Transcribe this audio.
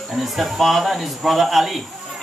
And his stepfather and his brother Ali.